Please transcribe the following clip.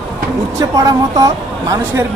উপচে পড়ার মতো মানুষের।